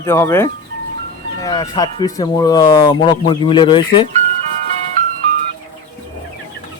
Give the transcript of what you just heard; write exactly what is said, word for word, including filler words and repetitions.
হবে। ষাট পিস মোরগ মুরগি মিলে রয়েছে।